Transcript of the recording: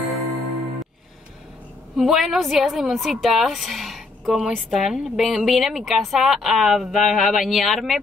Buenos días, limoncitas. ¿Cómo están? Vine a mi casa a bañarme.